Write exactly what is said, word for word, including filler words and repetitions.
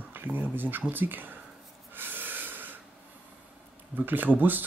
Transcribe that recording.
Klinge ein bisschen schmutzig. Wirklich robust.